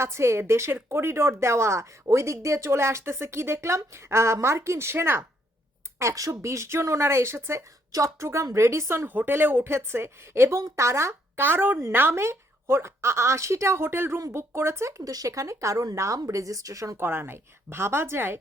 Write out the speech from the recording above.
কাছে দেশের করিডোর দেওয়া, ওই দিক দিয়ে চলে আসতেছে কি দেখলাম, মার্কিন সেনা 120 জন ওনারা এসেছে, চট্টগ্রাম রেডিসন হোটেলে উঠেছে এবং তারা কারোর নামে 80টা hotel room book করেছে, কিন্তু সেখানে কারোর নাম রেজিস্ট্রেশন করা নাই। ভাবা যায়?